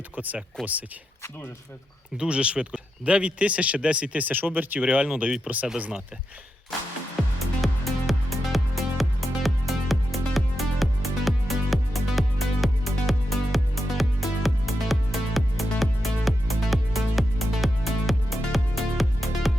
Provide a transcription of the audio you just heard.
Це косить? Дуже швидко. Дуже швидко. 9 тисяч чи 10 тисяч обертів реально дають про себе знати.